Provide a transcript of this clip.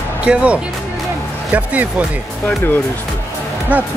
Και εδώ. Και αυτή η φωνή. Πάλι ο Ρίστος. Να το.